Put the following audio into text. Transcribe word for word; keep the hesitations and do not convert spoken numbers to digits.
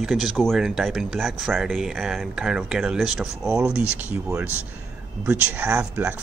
You can just go ahead and type in Black Friday and kind of get a list of all of these keywords which have Black